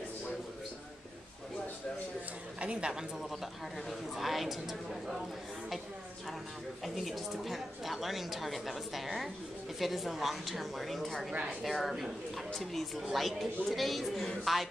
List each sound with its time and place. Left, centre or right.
2.6 s a woman's voice: right
4.2 s a woman's voice: centre
6.8 s a woman's voice: centre